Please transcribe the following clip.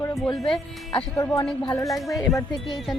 করে বলবে। আশা করবো অনেক ভালো লাগবে। এবার থেকে এই